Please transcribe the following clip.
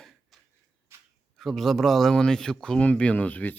Щоб забрали вони цю колумбіну звідси.